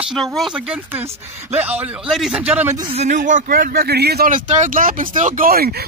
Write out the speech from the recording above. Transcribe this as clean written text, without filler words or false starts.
Rules against this. Ladies and gentlemen, this is a new world record. He is on his third lap and still going.